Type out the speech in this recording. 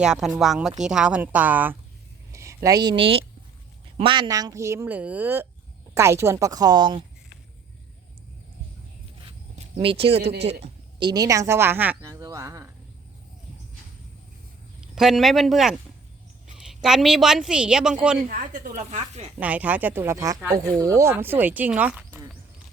ยาพันวังเมื่อกี้เท้าพันตา และอีนี้ ม่านนางพิมพ์หรือไก่ชวนประคอง มีชื่อทุกชื่อ อีนี้นางสวาหะ นางสวาหะ เพลินไหมเพื่อนๆ การมีบอลสีอะบางคน ท้าวจตุรพักษ์เนี่ย ไหนท้าวจตุรพักษ์โอ้โห มันสวยจริงเนาะ